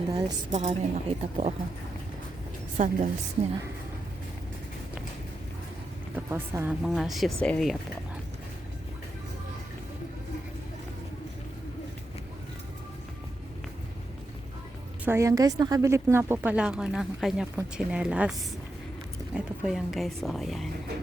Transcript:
Sandals. Baka may makita po ako sandals niya. Ito po sa mga shoes area po. So ayan guys, nakabili nga po pala ako ng kanya pong tsinelas. Ito po yan guys, oh ayan.